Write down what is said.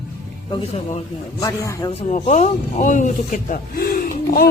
여기서 먹을 거야. 마리아, 여기서 먹어? 어휴, 좋겠다.